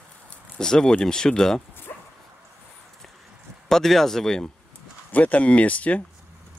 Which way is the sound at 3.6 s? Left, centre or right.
Centre.